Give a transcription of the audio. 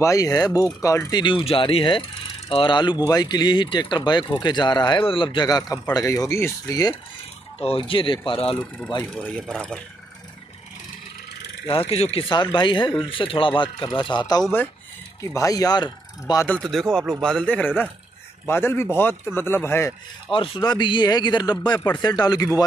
बुवाई है वो कंटिन्यू जारी है और आलू बुवाई के लिए ही ट्रैक्टर बैक होके जा रहा है, मतलब जगह कम पड़ गई होगी इसलिए। तो ये देख पा रहे हो आलू की बुवाई हो रही है बराबर। यहाँ के जो किसान भाई हैं उनसे थोड़ा बात करना चाहता हूँ मैं कि भाई यार बादल तो देखो, आप लोग बादल देख रहे हो ना, बादल भी बहुत मतलब है। और सुना भी ये है कि इधर 90% आलू की बुवाई।